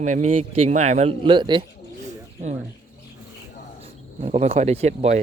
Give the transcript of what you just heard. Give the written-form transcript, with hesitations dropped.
ไม่มีกิ่งไม้มาเลอะดิ มันก็ไม่ค่อยได้เช็ดบ่อย